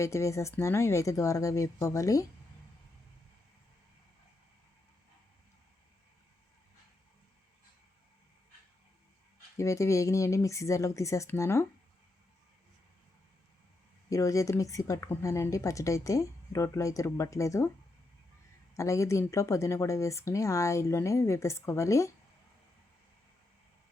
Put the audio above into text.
అయితే వేసేస్తున్నాను. ఇవైతే దోరగా వేపుకోవాలి. ఇవైతే వేగినాయండి, మిక్సీ జార్లోకి తీసేస్తున్నాను. ఈరోజైతే మిక్సీ పట్టుకుంటున్నానండి పచ్చడి అయితే, రోట్లో అయితే రుబ్బట్లేదు. అలాగే దీంట్లో పుదీనా కూడా వేసుకుని ఆ ఆయిల్లోనే వేపేసుకోవాలి.